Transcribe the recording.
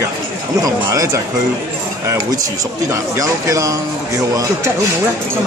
嘅。咁同埋咧就係佢會遲熟啲，但係而家都 OK 啦，都幾好啊。肉質好唔好咧？